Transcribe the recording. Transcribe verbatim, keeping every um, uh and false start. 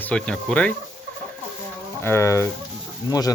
Сотня курей. Е, може.